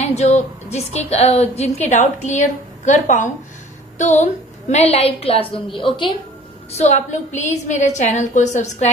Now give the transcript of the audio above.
जो जिनके doubt clear कर पाऊं तो मैं लाइव क्लास दूंगी। ओके, सो आप लोग प्लीज मेरे चैनल को सब्सक्राइब।